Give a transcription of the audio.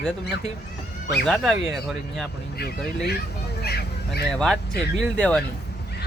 રહેતું નથી, તો જાતા આવીએ અને થોડીક ત્યાં પણ એન્જોય કરી લઈએ. અને વાત છે બિલ દેવાની.